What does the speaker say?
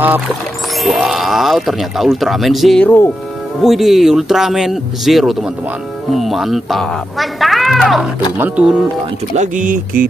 Wow, ternyata Ultraman Zero. Wih, Ultraman Zero teman-teman. Mantap. Mantap. Mantul, mantul. Lanjut lagi.